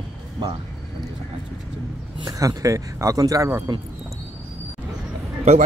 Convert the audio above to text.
បាទខ្ញុំនិយាយថាអាចជួយចិត្ត OK អរគុណច្រើនបងអរគុណ។ បើ។